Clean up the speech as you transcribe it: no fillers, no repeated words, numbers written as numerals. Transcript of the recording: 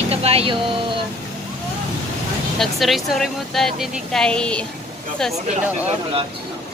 Kabayo. Nagsuri-suri mo ta dinhi kay sus Ginoo.